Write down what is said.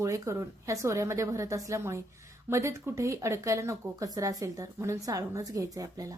गोळे करून ह्या सोऱ्यामध्ये भरत असल्यामुळे मध्येच कुठेही अडकायला नको कचरा असेल तर, म्हणून चाळूनच घ्यायचंय आपल्याला.